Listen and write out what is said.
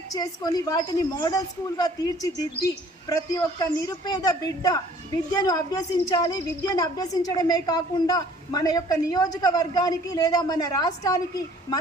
చేసుకొని వాటిని మోడల్ స్కూల్గా తీర్చిదిద్ది ప్రతి ఒక్క నిరుపేద బిడ్డ విద్యను అభ్యసించాలి. విద్యను అభ్యసించడమే కాకుండా మన యొక్క నియోజకవర్గానికి లేదా మన రాష్ట్రానికి.